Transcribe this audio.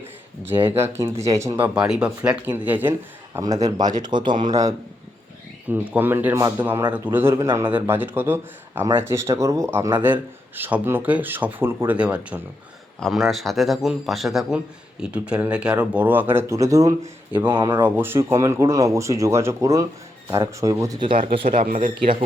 জায়গা কিনতে চাইছেন বা বাড়ি বা ফ্ল্যাট কিনতে চাইছেন, আপনাদের বাজেট কত আমরা কমেন্টের মাধ্যমে আপনারা তুলে ধরবেন। আপনাদের বাজেট কত, আমরা চেষ্টা করব আপনাদের স্বপ্নকে সফল করে দেওয়ার জন্য। আপনারা সাথে থাকুন, পাশে থাকুন, ইউটিউব চ্যানেলটাকে আরও বড় আকারে তুলে ধরুন এবং আপনারা অবশ্যই কমেন্ট করুন, অবশ্যই যোগাযোগ করুন। তার শৈবতীত তারকেশ্বরে আপনাদের কীরকম।